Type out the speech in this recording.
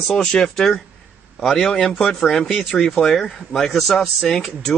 Console shifter, audio input for MP3 player, Microsoft Sync, dual.